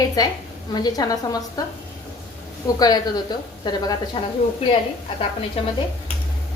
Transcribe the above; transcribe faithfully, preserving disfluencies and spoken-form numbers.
घ्यायचं आहे, म्हणजे छान असं मस्त उकळल्याचा होतो. तर बघा, आता छान अशी उकळी आली. आता आपण याच्यामध्ये.